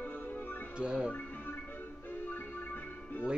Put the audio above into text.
Duh.